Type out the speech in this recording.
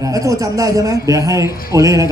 แล้วโจจำได้ใช่ไหม เดี๋ยวให้โอเล่แล้ว